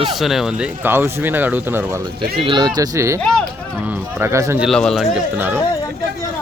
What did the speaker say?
నడుస్తూనే ఉంది. కావుషివినగా అడుగుతున్నారు వాళ్ళు వచ్చేసి. వీళ్ళు వచ్చేసి ప్రకాశం జిల్లా వాళ్ళు అని చెప్తున్నారు.